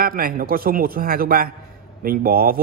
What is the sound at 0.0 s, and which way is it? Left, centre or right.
Speech, right.